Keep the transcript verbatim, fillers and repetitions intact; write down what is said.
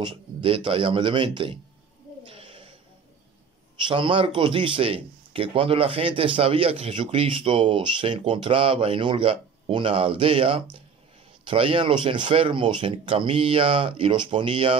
Detalladamente. San Marcos dice que cuando la gente sabía que Jesucristo se encontraba en una aldea, traían los enfermos en camilla y los ponían.